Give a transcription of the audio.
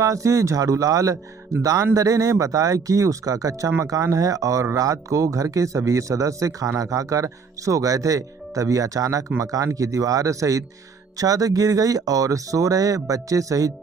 निवासी झाड़ूलाल दानदरे ने बताया कि उसका कच्चा मकान है और रात को घर के सभी सदस्य खाना खाकर सो गए थे। तभी अचानक मकान की दीवार सहित छत गिर गई और सो रहे बच्चे सहित।